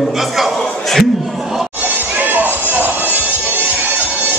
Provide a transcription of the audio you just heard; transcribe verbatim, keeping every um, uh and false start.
Let's go.